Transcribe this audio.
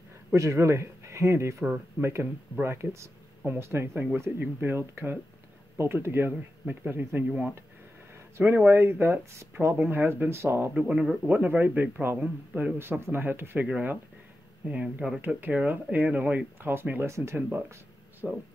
which is really handy for making brackets. Almost anything with it. You can build, cut, bolt it together, make about anything you want. So anyway, that problem has been solved. It wasn't a very big problem, but it was something I had to figure out and got it took care of, and it only cost me less than 10 bucks. So.